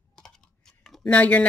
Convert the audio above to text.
Now your